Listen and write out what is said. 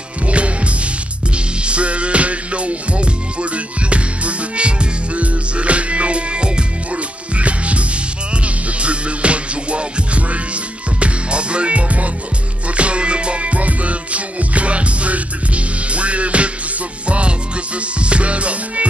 Poor. Said it ain't no hope for the youth, and the truth is it ain't no hope for the future. And then they wonder why we crazy. I blame my mother for turning my brother into a crack baby. We ain't meant to survive, 'cause it's a setup.